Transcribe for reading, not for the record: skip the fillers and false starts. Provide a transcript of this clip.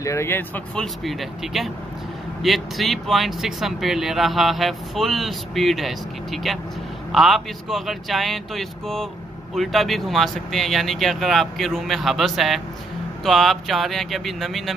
ले रही है इस वक्त, फुल स्पीड है, ठीक है। ये 3.6 एम्पेयर ले रहा है, फुल स्पीड है इसकी, ठीक है। आप इसको अगर चाहें तो इसको उल्टा भी घुमा सकते हैं, यानी कि अगर आपके रूम में हबस है तो आप चाह रहे हैं कि अभी नमी।